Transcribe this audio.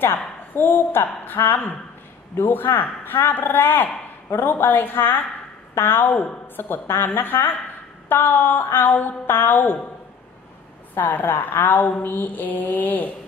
จับคู่กับคำ ดูค่ะภาพแรกรูปอะไรคะเตาสะกดตามนะคะตอเอาเตา สระเอามีเอ